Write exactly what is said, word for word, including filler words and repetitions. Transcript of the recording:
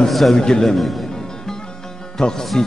Sevgilim, taksi.